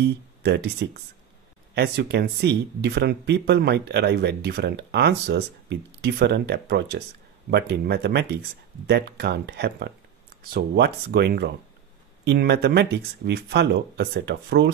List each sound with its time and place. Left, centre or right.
0.4 s speech: right